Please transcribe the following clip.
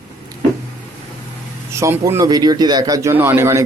সম্পূর্ণ ভিডিওটি দেখার জন্য অনেক অনেক।